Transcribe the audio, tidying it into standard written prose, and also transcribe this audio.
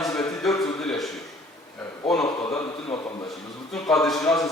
Hizmeti 4 yıldır yaşıyor. Evet. O noktada bütün vatandaşımız, bütün Kadirşinas.